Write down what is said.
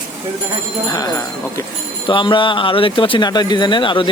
হ্যাঁ হ্যাঁ, ওকে। তো আমরা আরো দেখতে পাচ্ছি নাটার ডিজাইনের আরো।